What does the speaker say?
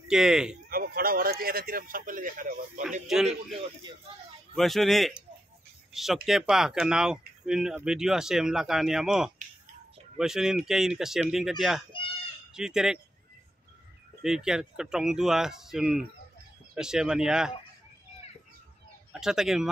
Ke. Chun vawisun hi Sokkepa ka nau in video a sem hlak a nia maw. Vawisun hin keiin ka sem ding ka tia. Chi terek hi ke ka ṭawng du a, chun ka sem a nia. A ṭha takin.